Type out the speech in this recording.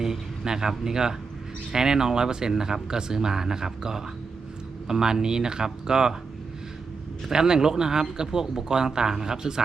นี่นะครับ นี่ก็แท้แน่นอน100%นะครับ ก็ซื้อมานะครับ ก็ ประมาณนี้นะครับ ก็ ตำแหน่งรกนะครับ ก็พวกอุปกรณ์ต่างๆนะครับศึกษา